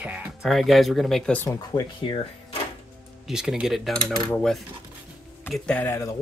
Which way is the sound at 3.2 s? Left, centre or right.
Centre.